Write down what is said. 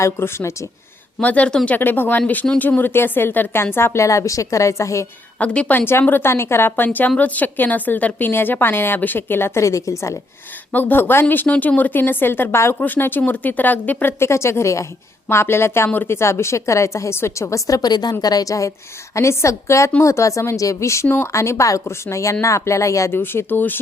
बाळकृष्णाची. मग जर तुमच्याकडे भगवान विष्णूंची मूर्ती असेल तर त्यांचा आपल्याला अभिषेक करायचा आहे. अगदी पंचामृताने करा. पंचामृत शक्य नसेल तर पिण्याच्या पाण्याने अभिषेक केला तरी देखील चालेल. मग भगवान विष्णूंची मूर्ती नसेल तर बाळकृष्णाची मूर्ती तर अगदी प्रत्येकाच्या घरी आहे. मग आपल्याला त्या मूर्तीचा अभिषेक करायचा आहे, स्वच्छ वस्त्र परिधान करायचे आहेत आणि सगळ्यात महत्त्वाचं म्हणजे विष्णू आणि बाळकृष्ण यांना आपल्याला या दिवशी तुळशी.